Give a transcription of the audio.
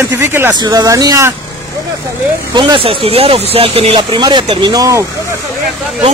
Identifique la ciudadanía. Póngase a estudiar, oficial, que ni la primaria terminó.